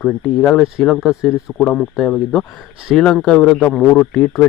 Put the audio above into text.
ಈಗಾಗಲೇ ಶ್ರೀಲಂಕಾ ಸೀರೀಸು ಕೂಡ ಮುಕ್ತಾಯವಾಗಿದ್ದು, ಶ್ರೀಲಂಕಾ ವಿರುದ್ಧ 3 T20.